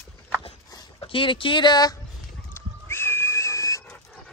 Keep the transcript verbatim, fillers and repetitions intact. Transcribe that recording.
Kita, Kita.